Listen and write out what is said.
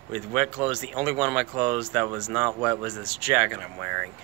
With wet clothes. The only one of my clothes that was not wet was this jacket I'm wearing.